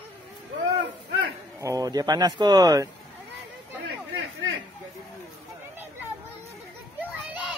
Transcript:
Oh, dia panas kot.